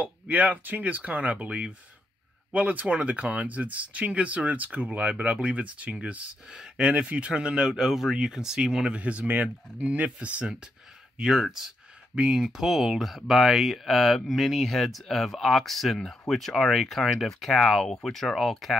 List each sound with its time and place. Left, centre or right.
0.0 s speech: right
12.2 s speech: centre